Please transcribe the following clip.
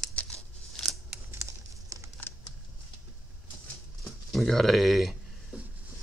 We got a